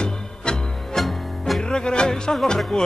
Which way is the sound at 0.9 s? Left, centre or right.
Centre.